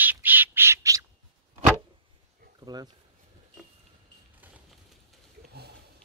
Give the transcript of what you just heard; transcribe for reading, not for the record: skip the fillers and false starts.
Couple of hands.